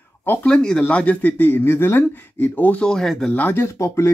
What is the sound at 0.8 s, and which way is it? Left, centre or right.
Speech, left.